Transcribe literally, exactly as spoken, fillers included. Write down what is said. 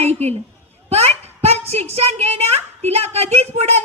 नाही केलं. पण पण शिक्षण घेण्या तिला कधीच पुढे.